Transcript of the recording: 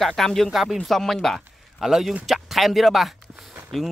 កម្មយើងកាលពីម្សិលមិញបាទឥឡូវយើងចាក់ថែមទៀតបាទ។ យើង។